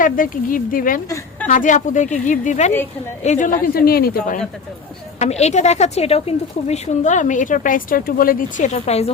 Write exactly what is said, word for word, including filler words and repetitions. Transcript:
সাহেবদেরকে gift দিবেন, হাজি আপুদেরকে gift দিবেন, এই জন্য কিন্তু নিয়ে নিতে পারেন। আমি এটা দেখাচ্ছি, এটাও কিন্তু খুবই সুন্দর। আমি এটার প্রাইসটা একটু বলে দিচ্ছি, এটার প্রাইসও।